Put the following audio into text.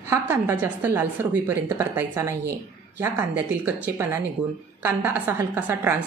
हा कांदा जास्त लालसर होईपर्यंत परतायचा नाहीये. ह्या कांद्यातील कच्चेपणा निघून कांदा असा हलकासा.